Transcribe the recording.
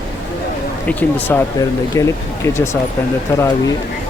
İkindi saatlerinde gelip gece saatlerinde teravih.